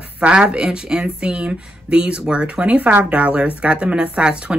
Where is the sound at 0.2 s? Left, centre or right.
Centre.